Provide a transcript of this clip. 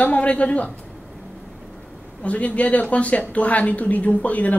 Agama mereka juga. Maksudnya dia ada konsep Tuhan itu dijumpai dalam